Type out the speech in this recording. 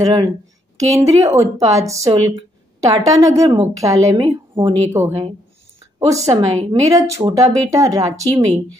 केंद्रीय उत्पाद शुल्क टाटानगर मुख्यालय में होने को है। उस समय मेरा छोटा बेटा रांची में।